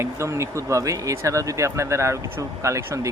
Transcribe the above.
একদম নিখুঁতভাবে। এছাড়া যদি আপনাদের আরও কিছু কালেকশন।